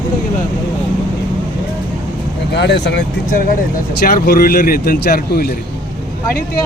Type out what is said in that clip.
गाड्या सगळ्या तीन चार गाड्या आहेत. चार फोर व्हीलर आहेत आणि चार टू व्हीलर आहेत. आणि ते.